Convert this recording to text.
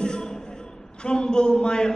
Crumble my